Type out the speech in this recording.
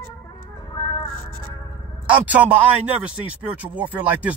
I'm talking about I ain't never seen spiritual warfare like this.